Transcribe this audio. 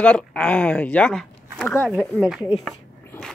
Ah, ya. Agárreme recio.